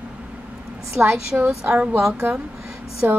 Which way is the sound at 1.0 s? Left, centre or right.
Right.